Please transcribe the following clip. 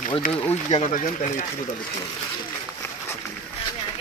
ওই জায়গাটা যান, তাহলে এই পুরোটা দেখতে পাবেন।